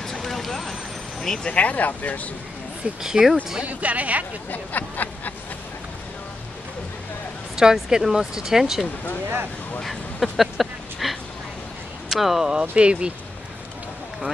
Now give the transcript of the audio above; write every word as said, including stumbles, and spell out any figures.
It's a real dog. Needs a hat out there. So, Is he cute? Well, you've got a hat you can give. This dog's getting the most attention. Yeah. Oh, baby.